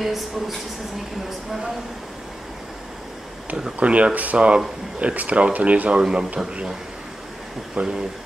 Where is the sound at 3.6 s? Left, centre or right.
Right.